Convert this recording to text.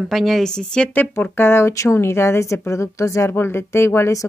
Campaña 17, por cada 8 unidades de productos de árbol de té iguales o